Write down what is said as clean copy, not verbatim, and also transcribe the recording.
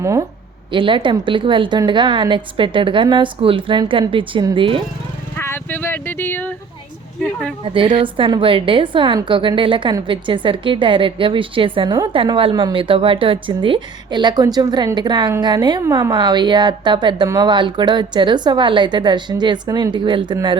ఇలా టెంపుల్కి వెళ్తుండగా అన్ఎక్స్పెక్టెడ్గా నా స్కూల్ ఫ్రెండ్ కనిపించింది. Happy birthday to you. అదే రోజు తన బర్త్డే. సో అనుకోకుండా ఇలా కనిపించేసరికి డైరెక్ట్గా విష్ చేశాను. తను వాళ్ళ మమ్మీతో పాటు వచ్చింది. ఇలా కొంచెం ఫ్రంట్కి రాగానే మా మావయ్య, అత్త, పెద్దమ్మ వాళ్ళు కూడా వచ్చారు. సో వాళ్ళైతే దర్శనం చేసుకుని ఇంటికి వెళ్తున్నారు.